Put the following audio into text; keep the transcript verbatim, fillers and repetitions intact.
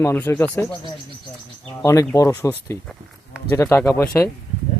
মানুষের কাছে অনেক বড় স্বস্তি, যেটা টাকা পয়সায়।